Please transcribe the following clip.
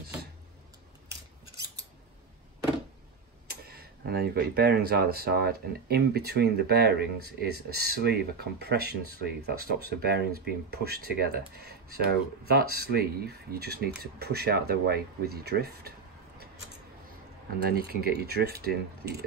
And then you've got your bearings either side, and in between the bearings is a sleeve, a compression sleeve that stops the bearings being pushed together. So that sleeve you just need to push out the way with your drift, and then you can get your drift in the